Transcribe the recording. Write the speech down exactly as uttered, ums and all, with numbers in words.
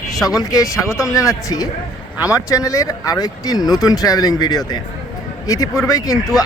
সকলকে স্বাগতম জানাচ্ছি আমার চ্যানেলের আরও একটি নতুন ট্রাভেলিং ভিডিওতে। ইতিপূর্বেই কিন্তু।